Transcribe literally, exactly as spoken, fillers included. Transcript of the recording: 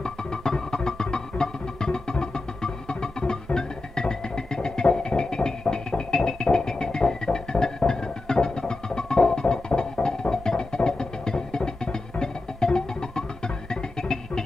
(no speech)